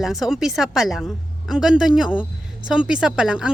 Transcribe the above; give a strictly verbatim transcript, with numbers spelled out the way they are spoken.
Lang, sa umpisa pa lang, ang ganda niya oh. Sa umpisa pa lang, ang